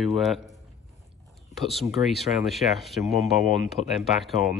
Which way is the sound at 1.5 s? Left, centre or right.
Centre.